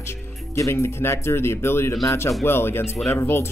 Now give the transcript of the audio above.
Giving the connector the ability to match up well against whatever voltage.